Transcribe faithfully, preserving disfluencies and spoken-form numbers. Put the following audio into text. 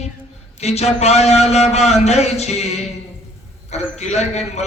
तिच्या पायाला बांधायची, कारण तिला काही मला.